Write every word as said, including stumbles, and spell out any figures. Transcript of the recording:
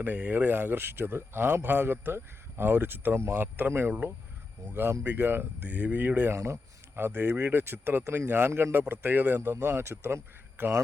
ഏറെ ആകർഷിച്ചത്. ആ ഭാഗത്ത് ആ ഒരു ചിത്രം മാത്രമേ ഉള്ളൂ. മൂകാംബിക ദേവിയുടെയാണ്. ആ ദേവിയുടെ ചിത്രത്തിന് ഞാൻ കണ്ട പ്രത്യേകത എന്തെന്ന് ആ ചിത്രം കാണ.